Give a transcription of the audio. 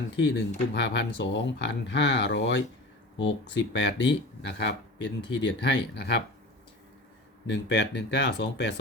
ที่ 1 กุมภาพันธ์ 2568 นี้นะครับ เป็นทีเด็ดให้นะครับ 18 19 28